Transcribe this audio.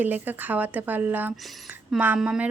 ছেলেকে খাওয়াতে পারলাম, মাম্মামের।